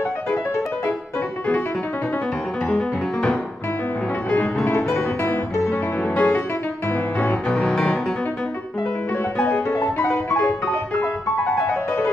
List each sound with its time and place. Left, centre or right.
2.7 s music: centre
6.1 s music: left
7.4 s music: centre
9.4 s music: left